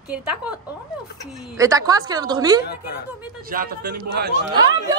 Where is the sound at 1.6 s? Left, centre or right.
Centre.